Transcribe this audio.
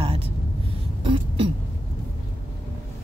Bad.